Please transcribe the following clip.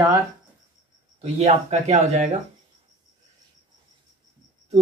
4, तो ये आपका क्या हो जाएगा?